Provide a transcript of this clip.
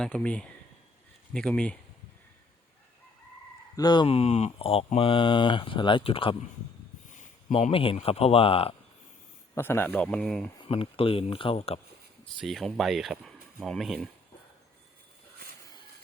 นั่นก็มี นี่ก็มี เริ่มออกมาหลายจุดครับ มองไม่เห็นครับ เพราะว่า ลักษณะดอกมันกลืนเข้ากับสีของใบครับ มองไม่เห็น